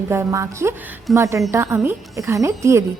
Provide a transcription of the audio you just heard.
গায়ে মাখিয়ে মাটনটা আমি এখানে দিয়ে দিচ্ছি।